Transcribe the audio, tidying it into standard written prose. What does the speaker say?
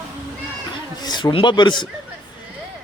ரொம்ப பெருசு.